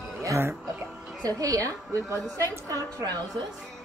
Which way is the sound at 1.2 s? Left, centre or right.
Right.